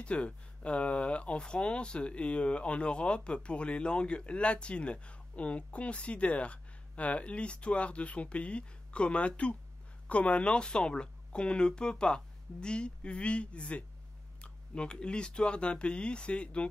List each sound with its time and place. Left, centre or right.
0.0 s speech: centre